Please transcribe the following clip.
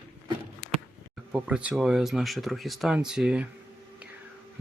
Попрацював я з нашою трохи станцією.